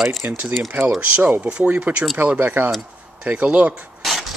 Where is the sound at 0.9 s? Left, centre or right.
Right.